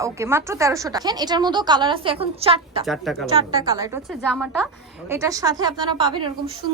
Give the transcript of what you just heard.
ওকে, মাত্র 1300 টাকা। এটার মধ্যেও কালার আছে এখন চারটা। চারটা কালার। চারটা কালার। এটা হচ্ছে জামাটা, এটার সাথে আপনারা পাবেন এরকম।